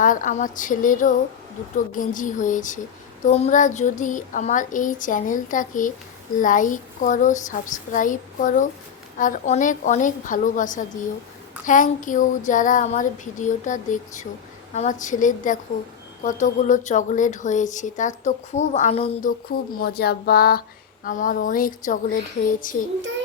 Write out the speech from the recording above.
আর আমার ছেলেরও দুটো গেঞ্জি হয়েছে। তোমরা যদি আমার এই চ্যানেলটাকে লাইক করো, সাবস্ক্রাইব করো আর অনেক অনেক ভালোবাসা দিও। Thank you যারা আমার ভিডিওটা দেখছো। আমার ছেলের দেখো কতগুলো চকলেট হয়েছে, তার তো খুব আনন্দ, খুব মজা। বাহ, আমার অনেক চকলেট হয়েছে।